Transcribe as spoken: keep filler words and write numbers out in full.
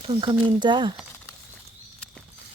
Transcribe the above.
เพิ่งขมิ้นจ้า